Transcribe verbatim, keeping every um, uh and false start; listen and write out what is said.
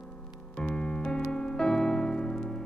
(no speech)